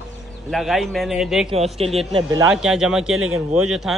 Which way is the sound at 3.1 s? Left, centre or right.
Right.